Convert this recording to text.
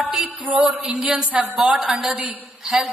40 crore Indians have bought under the health.